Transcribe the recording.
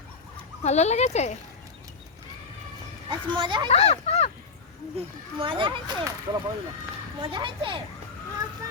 ভালো লেগেছে? আচ্ছা, মজা হয়েছে, মজা হয়েছে, মজা হয়েছে।